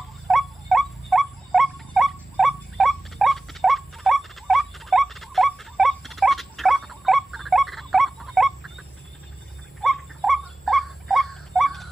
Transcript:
(no speech)